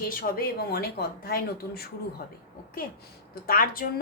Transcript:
শেষ হবে এবং অনেক অধ্যায় নতুন শুরু হবে। ওকে, তো তার জন্য।